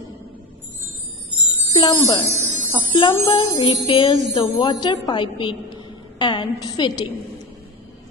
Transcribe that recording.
Plumber. A plumber repairs the water piping and fitting.